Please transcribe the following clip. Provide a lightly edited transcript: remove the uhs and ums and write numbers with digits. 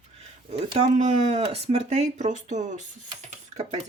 Там смертей просто капець.